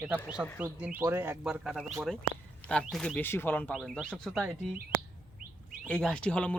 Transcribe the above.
এটা 75 দিন পরে একবার কাটার পরে তার থেকে বেশি ফলন পাবেন। দর্শক শ্রোতা, এই ঘাসটি হলো।